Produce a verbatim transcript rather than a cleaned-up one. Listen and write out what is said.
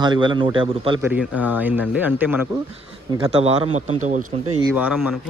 నాలుగు వేల నూట యాభై రూపాయలు పెరిగి ఆ, అయిందండి. అంటే మనకు గత వారం మొత్తంతో పోల్చుకుంటే ఈ వారం మనకు.